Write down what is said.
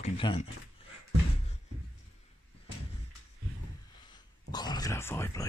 Fucking cunt. God, look at that fireplace.